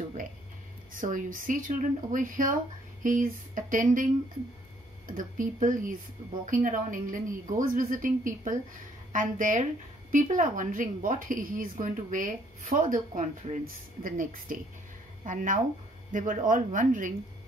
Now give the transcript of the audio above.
To wear. So you see, children, over here he is attending the people, he is walking around England, he goes visiting people, and there people are wondering what he is going to wear for the conference the next day. And now they were all wondering.